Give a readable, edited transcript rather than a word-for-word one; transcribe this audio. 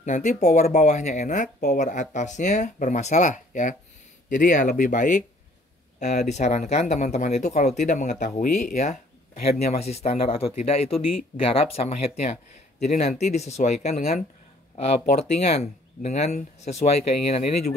Nanti power bawahnya enak, power atasnya bermasalah ya. Jadi ya lebih baik disarankan teman-teman itu kalau tidak mengetahui ya headnya masih standar atau tidak, itu digarap sama headnya. Jadi nanti disesuaikan dengan portingan dengan sesuai keinginan. Ini juga.